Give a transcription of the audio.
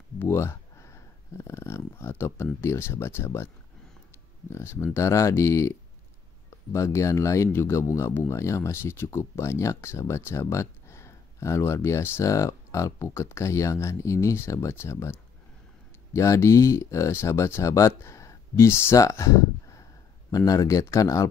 buah atau pentil sahabat-sahabat. Nah, sementara di bagian lain juga bunga-bunganya masih cukup banyak sahabat-sahabat. Nah, luar biasa alpukat kahyangan ini sahabat-sahabat. Jadi sahabat-sahabat bisa menargetkan.